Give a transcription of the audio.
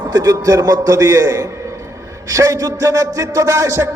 যুদ্ধের মধ্য দিয়ে। সেই যুদ্ধে নেতৃত্ব দেয় শেখ।